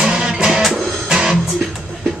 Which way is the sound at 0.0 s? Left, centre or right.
Centre.